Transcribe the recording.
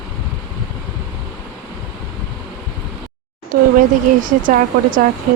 তো ওই বাড়ি থেকে এসে চা করে চা খেয়ে।